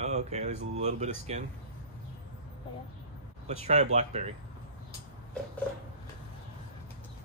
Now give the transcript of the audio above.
Oh, okay, there's a little bit of skin. Yeah. Let's try a blackberry.